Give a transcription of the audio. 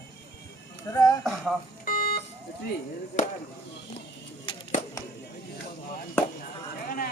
சரிடா.